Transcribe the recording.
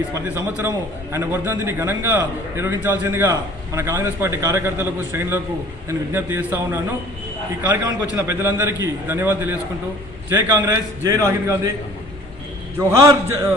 ప్రతి సంవత్సరము ఆయన వర్ధంతిని ఘనంగా నిర్వహించాల్సిందిగా మన కాంగ్రెస్ పార్టీ కార్యకర్తలకు, శ్రేణులకు నేను విజ్ఞప్తి చేస్తూ ఉన్నాను. ఈ కార్యక్రమానికి వచ్చిన పెద్దలందరికీ ధన్యవాదాలు తెలియజేసుకుంటూ జై కాంగ్రెస్, జై రాహుల్ గాంధీ, జోహార్.